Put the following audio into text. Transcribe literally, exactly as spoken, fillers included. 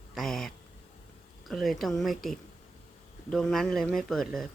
แตก ก็เลยต้องไม่ติด ดวงนั้นเลยไม่เปิดเลย